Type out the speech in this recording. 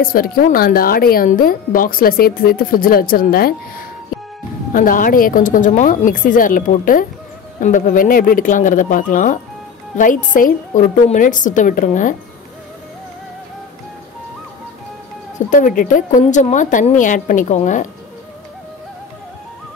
வரைக்கும் நான் அந்த ஆடையை வந்து பாக்ஸில் சேர்த்து சேர்த்து ஃப்ரிட்ஜில் வச்சுருந்தேன். அந்த ஆடையை கொஞ்சம் கொஞ்சமாக மிக்ஸி ஜாரில் போட்டு நம்ம இப்போ வெண்ணெய் எப்படி எடுக்கலாங்கிறத பார்க்கலாம். ரைட் சைடு ஒரு 2 மினிட்ஸ் சுற்ற விட்டுருங்க. சுற்ற விட்டுட்டு கொஞ்சமாக தண்ணி ஆட் பண்ணிக்கோங்க.